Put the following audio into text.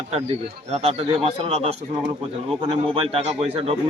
8টার দিকে, রাত 8টার দিকে বাস রাত 10টার সময় ওখানে পৌঁছালাম। ওখানে মোবাইল, টাকা পয়সা, ডকুমেন্ট।